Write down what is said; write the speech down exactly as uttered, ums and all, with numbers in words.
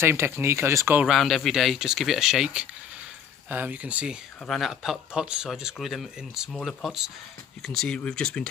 Same technique, I just go around every day, just give it a shake. Um, you can see I ran out of pot pots, so I just grew them in smaller pots. You can see we've just been